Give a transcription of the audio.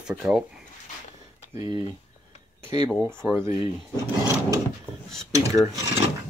Difficult. The cable for the speaker.